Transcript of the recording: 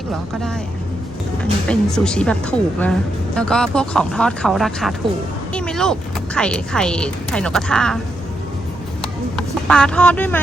เหรอก็ได้ อันนี้เป็นซูชิแบบถูกนะ แล้วก็พวกของทอดเขาราคาถูก นี่ไหมลูก ไข่นกกระทา ปลาทอดด้วยไหม